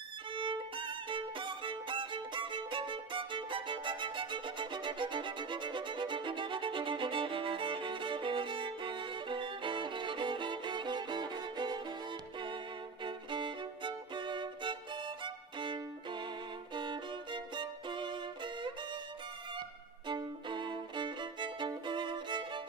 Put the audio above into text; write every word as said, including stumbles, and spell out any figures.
(no speech)